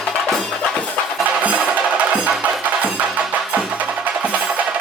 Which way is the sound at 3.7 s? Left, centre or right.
Right.